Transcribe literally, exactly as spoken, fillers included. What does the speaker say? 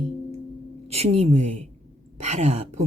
주님을 바라봅니다.